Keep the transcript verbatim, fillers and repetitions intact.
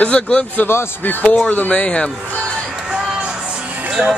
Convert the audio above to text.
This is a glimpse of us before the mayhem.